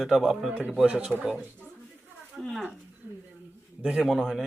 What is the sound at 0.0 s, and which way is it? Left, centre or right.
A man's voice, centre.